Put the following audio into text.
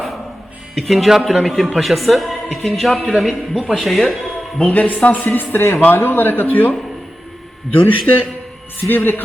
İkinci Abdülhamit'in paşası. İkinci Abdülhamit bu paşayı Bulgaristan Silistre'ye vali olarak atıyor. Dönüşte Silivri.